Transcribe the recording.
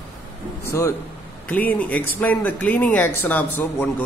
So explain the cleaning action of soap. One.